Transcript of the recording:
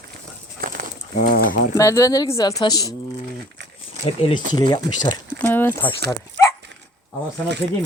Aa, harika. Merdivenleri güzel taş. Hep el işçiliği yapmışlar Evet. taşlar. Ama sana şey diyeyim.